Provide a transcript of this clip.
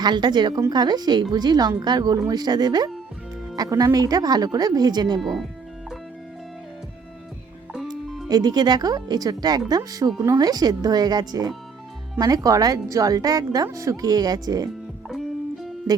ঝালটা যেরকম খাবে সেই বুঝি লঙ্কা আর গোলমরিচটা দেবে। এখন আমি এইটা ভালো করে ভেজে নেব। এদিকে দেখো এঁচোড়টা একদম শুকনো হয়ে সেদ্ধ হয়ে গেছে, মানে কড়াইয়ের জলটা একদম শুকিয়ে গেছে।